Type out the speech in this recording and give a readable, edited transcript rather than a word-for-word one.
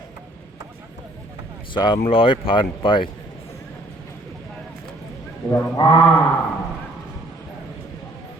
300ผ่านไป เดือนห้า